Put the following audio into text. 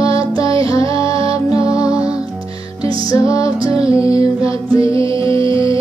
But I have not deserved to live like this.